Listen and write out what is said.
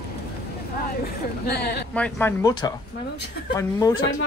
Meine Mutter. Meine Mutter. Meine Mutter.